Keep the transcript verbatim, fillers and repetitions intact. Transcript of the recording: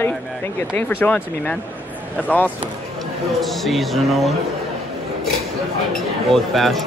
Thank you. Thank you for showing it to me, man. That's awesome. Seasonal, old fashioned.